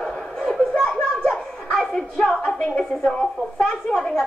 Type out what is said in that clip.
Is that not? I said, Jock, I think this is awful. Fancy having that.